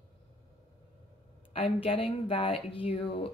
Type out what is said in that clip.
I'm getting that you